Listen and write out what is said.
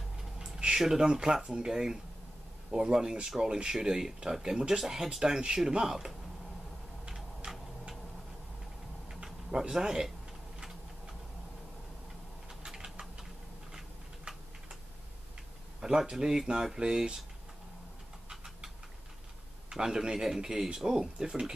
Should have done a platform game or a running, scrolling shooter type game, or just a heads down shoot 'em up. Right, is that it? I'd like to leave now, please. Randomly hitting keys. Oh, different keys.